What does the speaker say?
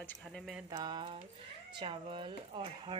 आज खाने में है दाल चावल और हर।